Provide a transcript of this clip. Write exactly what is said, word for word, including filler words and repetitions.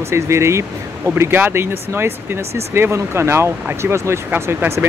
Vocês verem aí. Obrigado ainda, se não é inscrito ainda, se inscreva no canal, ative as notificações para receber.